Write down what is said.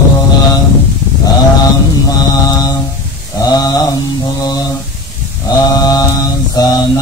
สัมมาสัมพุทธัสสะน